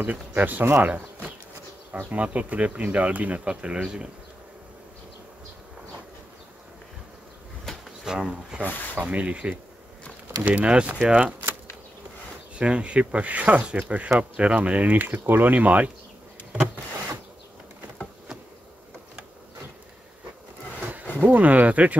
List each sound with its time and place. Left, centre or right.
0.0 s speech: right
8.0 s speech: centre
12.5 s speech: centre
20.8 s a sound: right
21.2 s speech: right